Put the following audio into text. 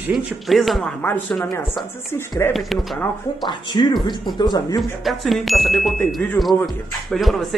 Gente presa no armário sendo ameaçada. Você se inscreve aqui no canal, compartilha o vídeo com teus amigos, aperta o sininho pra saber quando tem vídeo novo aqui. Beijão pra vocês.